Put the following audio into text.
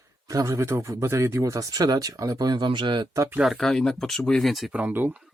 Myślałem, żeby tą baterię DeWalta sprzedać, ale powiem Wam, że ta pilarka jednak potrzebuje więcej prądu.